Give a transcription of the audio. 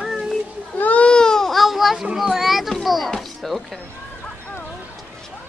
No, I want more edibles. Okay.